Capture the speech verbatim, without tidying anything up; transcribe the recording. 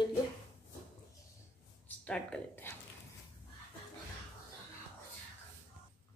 चलिए स्टार्ट कर लेते हैं।